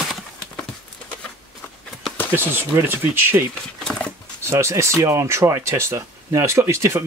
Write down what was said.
This is relatively cheap. So it's an SCR and triac tester. Now it's got these different